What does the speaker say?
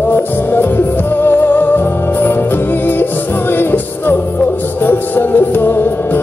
Να ντυθώ τη ζωή στο φως το ξανθό.